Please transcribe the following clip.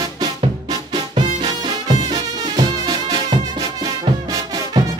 (no speech)